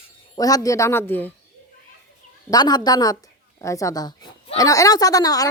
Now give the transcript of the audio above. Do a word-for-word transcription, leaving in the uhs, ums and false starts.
ওই হাত দিয়ে, ডান হাত দিয়ে, ডান হাত, ডান হাত। এই চাঁদা এনাও, এনাও চাঁদা নাও। আর।